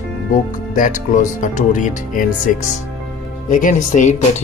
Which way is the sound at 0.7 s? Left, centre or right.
Left.